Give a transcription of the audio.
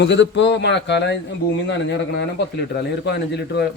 നമുക്കിതിപ്പോൾ മഴക്കാലം ഭൂമി നനഞ്ഞു കിടക്കണ കാരണം 10 ലിറ്റർ അല്ലെങ്കിൽ ഒരു 15 ലിറ്റർ.